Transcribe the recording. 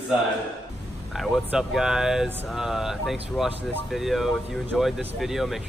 Side. All right, what's up, guys? Thanks for watching this video. If you enjoyed this video, make